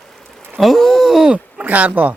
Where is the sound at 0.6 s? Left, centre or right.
Centre.